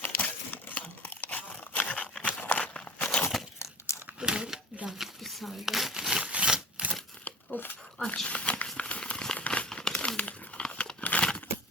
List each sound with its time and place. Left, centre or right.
0.0 s crumpling: left
2.2 s a sound: left
2.7 s walk: centre
4.2 s crumpling: centre
6.2 s a sound: centre
7.3 s crumpling: left
8.0 s a sound: centre
9.5 s crumpling: centre
10.2 s crumpling: left